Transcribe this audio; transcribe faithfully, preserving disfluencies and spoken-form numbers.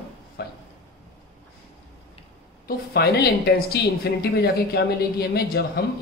Five. तो final intensity infinity पे जाके क्या मिलेगी हमें, जब हम।